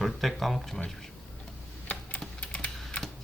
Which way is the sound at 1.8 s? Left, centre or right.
Left.